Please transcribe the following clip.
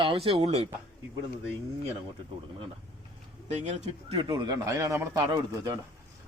ആവശ്യമേ ഉള്ളൂ. ഇവിടുന്ന് ഇത് ഇങ്ങനെ അങ്ങോട്ട് ഇട്ട് കൊടുക്കണം കണ്ട. ഇത് ഇങ്ങനെ ചുറ്റും ഇട്ട് കൊടുക്കണ്ട. അതിനാണ് നമ്മൾ തടം എടുത്ത് വെച്ചോണ്ട.